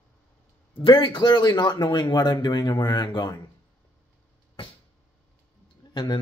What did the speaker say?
Very clearly not knowing what I'm doing and where I'm going. And then